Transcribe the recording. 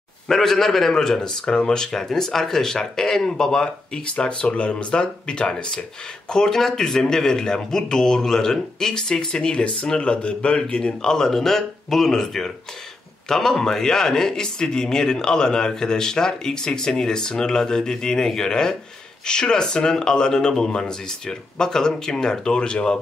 Merhaba canlar, ben Emre Hocanız. Kanalıma hoş geldiniz. Arkadaşlar en baba X-Large sorularımızdan bir tanesi. Koordinat düzleminde verilen bu doğruların x ekseni ile sınırladığı bölgenin alanını bulunuz diyorum. Tamam mı? Yani istediğim yerin alanı arkadaşlar x ekseni ile sınırladığı dediğine göre şurasının alanını bulmanızı istiyorum. Bakalım kimler doğru cevabı